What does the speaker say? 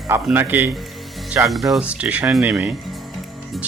আপনাকে চাকদহ স্টেশনে নেমে।